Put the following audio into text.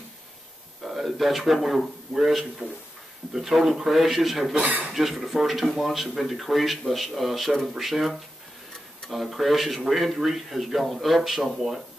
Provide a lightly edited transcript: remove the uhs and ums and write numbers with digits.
That's what we're asking for. The total crashes have been, just for the first 2 months, have been decreased by 7%. Crashes with injury has gone up somewhat.